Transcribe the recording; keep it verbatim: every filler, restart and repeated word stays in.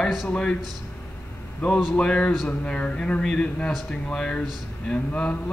Isolates those layers and their intermediate nesting layers in the